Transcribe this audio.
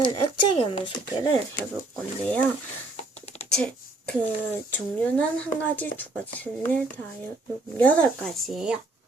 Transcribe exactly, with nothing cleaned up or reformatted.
액체 괴물 소개를 해볼 건데요. 제, 그 종류는 한 가지, 두 가지, 셋, 넷, 다, 여, 일곱, 여덟 가지예요.